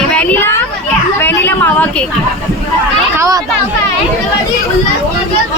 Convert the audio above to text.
Vanilla मावा cake खावा आता.